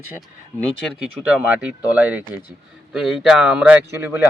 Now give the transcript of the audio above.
নিচের কিছুটা মাটির তলায় রেখেছি। তো এইটা আমরা অ্যাকচুয়ালি বলি।